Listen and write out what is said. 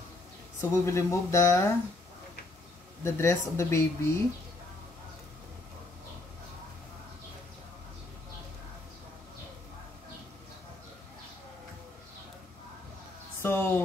So we will remove the dress of the baby. So